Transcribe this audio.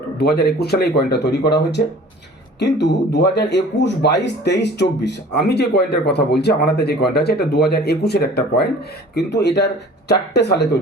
2021 সালে এই কয়েনটা তৈরি করা হয়েছে। কিন্তু 2021, 22, 23, 24, আমি যে কয়েনটার কথা বলছি, আমার হাতে যে কয়েনটা আছে, এটা 2021-এর একটা কয়েন, কিন্তু এটার চারটে সালে তৈরি।